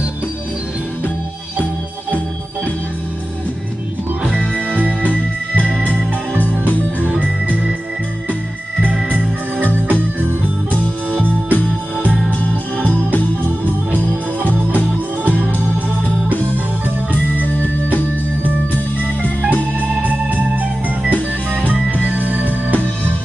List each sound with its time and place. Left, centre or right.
4.2 s music: right
7.0 s music: right
11.5 s music: left
13.4 s organ: right
19.4 s organ: right
21.0 s music: right